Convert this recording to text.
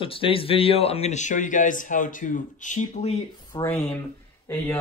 So today's video, I'm going to show you guys how to cheaply frame a